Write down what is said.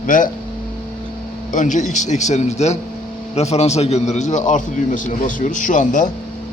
Ve önce X eksenimizde referansa göndereceğiz ve artı düğmesine basıyoruz. Şu anda.